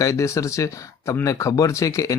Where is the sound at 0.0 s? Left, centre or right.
Left.